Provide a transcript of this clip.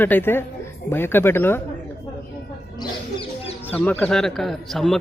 అయితే బయ్యక్కపేటలో సమ్మక్క సారక్క.